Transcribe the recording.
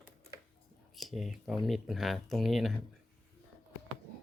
โอเคก็มีปัญหาตรงนี้นะครับ